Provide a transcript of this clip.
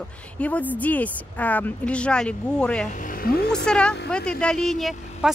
И вот здесь лежали горы мусора в этой долине.